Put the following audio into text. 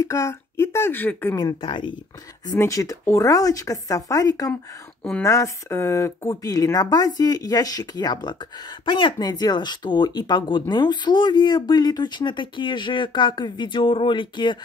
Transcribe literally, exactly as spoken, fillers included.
И также комментарии. Значит, Уралочка с Сафариком у нас э, купили на базе ящик яблок. Понятное дело, что и погодные условия были точно такие же, как и в видеоролике.